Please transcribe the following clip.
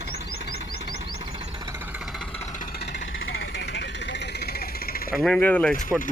அண்ணன் அதில் எக்ஸ்போர்ட்.